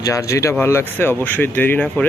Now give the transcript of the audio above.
যার যেটা ভালো লাগছে অবশ্যই দেরি না করে।